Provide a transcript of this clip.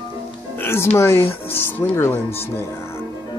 This is my Slingerland snare.